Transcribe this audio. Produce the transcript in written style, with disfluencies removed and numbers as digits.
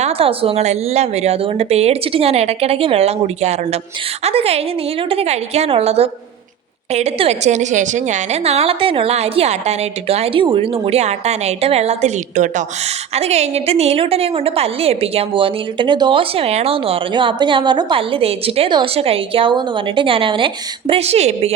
അസുഖങ്ങളെല്ലാം വരും. അതുകൊണ്ട് പേടിച്ചിട്ട് ഞാൻ ഇടയ്ക്കിടയ്ക്ക് വെള്ളം കുടിക്കാറുണ്ട്. അത് കഴിഞ്ഞ് നീലൂട്ടന് കഴിക്കാനുള്ളത് എടുത്തു വെച്ചതിന് ശേഷം ഞാൻ നാളത്തേനുള്ള അരി ആട്ടാനായിട്ടിട്ടു. അരി ഉഴുന്നും കൂടി ആട്ടാനായിട്ട് വെള്ളത്തിലിട്ടു കേട്ടോ. അത് കഴിഞ്ഞിട്ട് നീലൂട്ടനെയും കൊണ്ട് പല്ല് തേപ്പിക്കാൻ പോവാ. നീലൂട്ടന് ദോശ വേണമെന്ന് പറഞ്ഞു. അപ്പോൾ ഞാൻ പറഞ്ഞു പല്ല് തേച്ചിട്ടേ ദോശ കഴിക്കാവൂ എന്ന് പറഞ്ഞിട്ട് ഞാൻ അവനെ ബ്രഷ് ചെയ്യിപ്പിക്കാം.